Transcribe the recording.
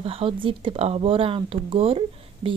الصفحات دي بتبقى عبارة عن تجار.